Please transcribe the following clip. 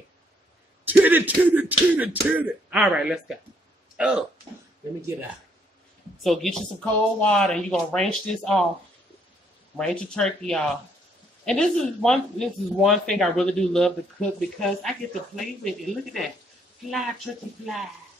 Titty, titty, titty, titty. All right, let's go. Oh, let me get out. So get you some cold water and you're going to rinse this off. Rinse your turkey off. And this is one thing I really do love to cook because I get to play with it. Look at that. Fly, turkey, fly.